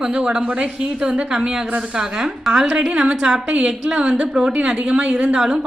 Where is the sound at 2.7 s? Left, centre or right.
Right.